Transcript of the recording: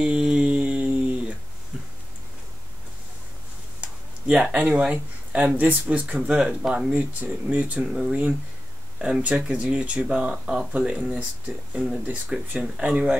Yeah, anyway, this was converted by Mutant Marine. Check his YouTube out. I'll put it in the description. Anyway.